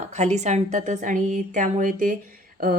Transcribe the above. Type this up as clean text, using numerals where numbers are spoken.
खाली सांडतातच आणि त्यामुळे ते.